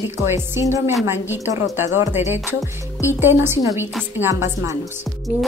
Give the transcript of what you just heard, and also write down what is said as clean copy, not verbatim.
Es síndrome al manguito rotador derecho y tenosinovitis en ambas manos. Mi